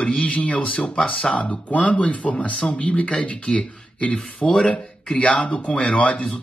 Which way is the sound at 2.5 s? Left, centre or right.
Left.